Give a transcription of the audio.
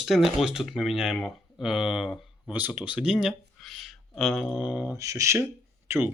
Ось тут ми міняємо висоту сидіння. Що ще? Тю.